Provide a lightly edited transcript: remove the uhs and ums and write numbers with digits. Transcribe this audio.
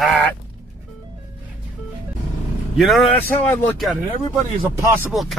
Hat. You know, that's how I look at it. Everybody is a possible.